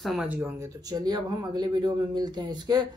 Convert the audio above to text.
समझ गए होंगे। तो चलिए अब हम अगले वीडियो में मिलते हैं इसके।